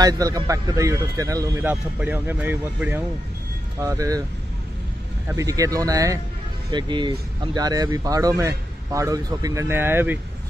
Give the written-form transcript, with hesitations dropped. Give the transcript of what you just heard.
Guys welcome back to the YouTube channel. उम्मीद आप सब बढ़िया होंगे, मैं भी बहुत बढ़िया हूँ। और अभी टिकट लोन आए हैं क्योंकि हम जा रहे हैं अभी पहाड़ों में, पहाड़ों की शॉपिंग करने आए हैं अभी।